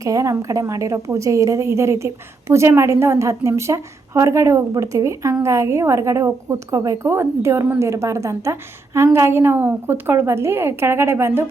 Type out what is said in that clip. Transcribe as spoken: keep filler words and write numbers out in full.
ನಮ್ಮ ಕಡೆ ಮಾಡಿರೋ ಪೂಜೆ ಇರೋದೇ ಇದೇ ರೀತಿ. ಪೂಜೆ ಮಾಡಿಂದ ಒಂದು ಹತ್ತು ನಿಮಿಷ ಹೊರಗಡೆ ಹೋಗ್ಬಿಡ್ತೀವಿ. ಹಂಗಾಗಿ ಹೊರಗಡೆ ಹೋಗಿ ಕೂತ್ಕೋಬೇಕು, ದೇವ್ರ ಮುಂದೆ ಇರಬಾರ್ದಂತ. ಹಾಗಾಗಿ ನಾವು ಕೂತ್ಕೊಳ್ಳೋ ಬದಲು ಕೆಳಗಡೆ ಬಂದು.